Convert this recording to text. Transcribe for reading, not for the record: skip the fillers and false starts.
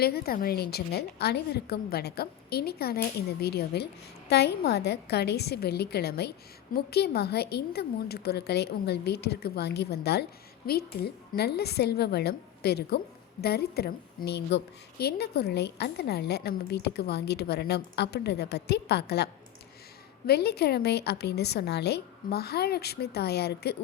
உலக தமிழ் நெஞ்சங்கள் அனைவருக்கும் வணக்கம். இன்னைக்கான இந்த வீடியோவில் தை மாத கடைசி வெள்ளிக்கிழமை முக்கியமாக இந்த மூன்று பொருட்களை உங்கள் வீட்டிற்கு வாங்கி வந்தால் வீட்டில் நல்ல செல்வ வளம் பெருகும், தரித்திரம் நீங்கும். என்ன பொருளை அந்த நாளில் நம்ம வீட்டுக்கு வாங்கிட்டு வரணும் அப்படின்றத பற்றி பார்க்கலாம். வெள்ளிக்கிழமை அப்படின்னு சொன்னாலே மகாலட்சுமி தாயாருக்கு